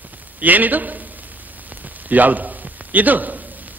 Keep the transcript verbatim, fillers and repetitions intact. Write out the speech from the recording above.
ಏನಿದು? ಯಾವುದು? ಇದು.